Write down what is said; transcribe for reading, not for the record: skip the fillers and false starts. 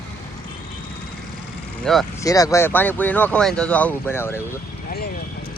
જો ચિરાગભાઈ પાણીપુરી ન ખવાય ને તો જો આવું બનાવરાયું.